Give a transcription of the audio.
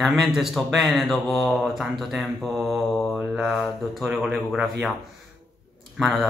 Finalmente sto bene, dopo tanto tempo il dottore con l'ecografia mi hanno